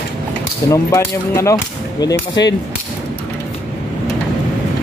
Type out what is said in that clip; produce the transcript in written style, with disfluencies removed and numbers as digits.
Tinumban yung ano, welding machine.